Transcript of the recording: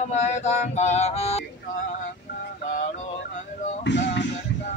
Tăng bà.